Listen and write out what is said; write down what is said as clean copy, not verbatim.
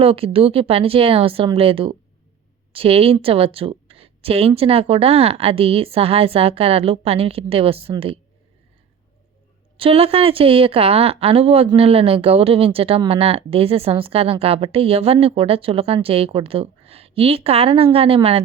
లోకి దూకి పని చేయనవసరం లేదు, చేయించవచ్చు. చేయించినా కూడా అది సహాయ సహకారాలు పని కిందే వస్తుంది. చులకన చేయక అనుభవజ్ఞులను గౌరవించటం మన దేశ సంస్కారం కాబట్టి ఎవరిని కూడా చులకన చేయకూడదు. ఈ కారణంగానే మన